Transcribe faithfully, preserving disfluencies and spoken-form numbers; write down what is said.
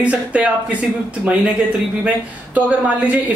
सकते आप किसी भी महीने के थ्री पी में। तो अगर मान लीजिए।